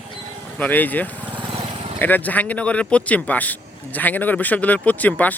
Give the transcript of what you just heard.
আপনার এই যে এটা জাহাঙ্গীরনগরের পশ্চিম পাশ, জাহাঙ্গীরনগর বিশ্ববিদ্যালয়ের পশ্চিম পাশ।